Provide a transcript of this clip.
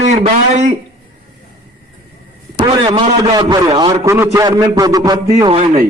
ভাই পরে মারা যাওয়ার পরে আর কোন চেয়ারম্যান পদপ্রার্থী হয় নাই।